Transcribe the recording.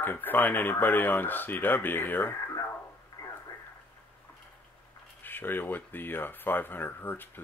Can find anybody on CW here. Show you what the 500 hertz